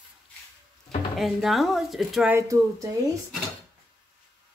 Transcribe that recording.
And now try to taste.